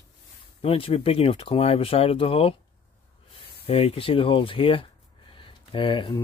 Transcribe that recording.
You want it to be big enough to come either side of the hole. You can see the holes here, and